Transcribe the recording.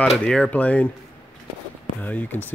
Out of the airplane, you can see.